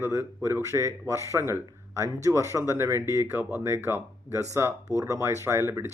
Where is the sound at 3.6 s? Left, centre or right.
Right.